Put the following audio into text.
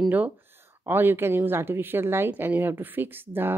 Window, or you can use artificial light, and you have to fix the